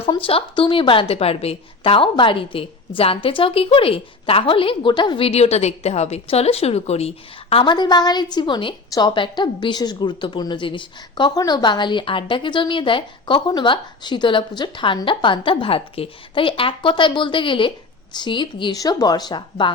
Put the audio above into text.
এরকম চপ তুমি বানাতে পারবে, তাও বাড়িতে। জানতে চাও কি করে? তাহলে গোটা ভিডিওটা দেখতে হবে। চলো শুরু করি। আমাদের বাঙালির জীবনে চপ একটা বিশেষ গুরুত্বপূর্ণ জিনিস। কখনো বাঙালির আড্ডাকে জমিয়ে দেয়, কখনো বা শীতলা পুজোর ঠান্ডা পান্তা ভাতকে। তাই এক কথায় বলতে গেলে শীত, গ্রীষ্ম, বর্ষা।